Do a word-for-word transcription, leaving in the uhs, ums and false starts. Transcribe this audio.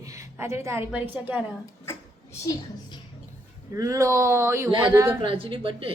આજે તારી પરીક્ષા ક્યારે? શીખ લો. લે, આજે તો પ્રાચીની બર્થડે.